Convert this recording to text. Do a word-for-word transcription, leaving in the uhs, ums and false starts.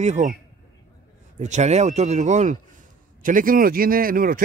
Dijo el Chalé, autor del gol. Chalé, ¿qué número tiene? El número tres.